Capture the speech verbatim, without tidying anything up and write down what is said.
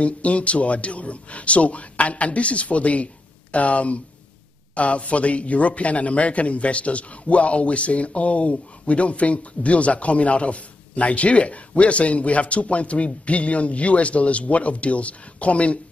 Into our deal room. So, and, and this is for the, um, uh, for the European and American investors who are always saying, oh, we don't think deals are coming out of Nigeria. We are saying we have two point three billion U S dollars worth of deals coming.